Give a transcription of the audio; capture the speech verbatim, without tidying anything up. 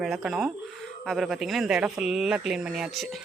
விளக்கணும். அப்புறம் பார்த்திங்கன்னா இந்த இடம் ஃபுல்லாக க்ளீன் பண்ணியாச்சு.